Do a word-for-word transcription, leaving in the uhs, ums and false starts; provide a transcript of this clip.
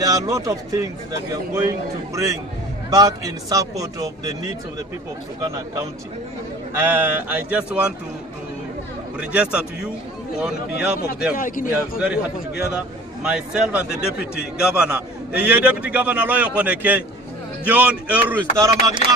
There are a lot of things that we are going to bring back in support of the needs of the people of Turkana County. Uh, I just want to, to register to you on behalf of them. We are very happy together, myself and the deputy governor. Eye deputy governor Loyo Koneke, John Erus, Taramagni.